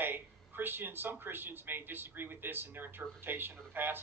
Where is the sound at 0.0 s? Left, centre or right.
Right.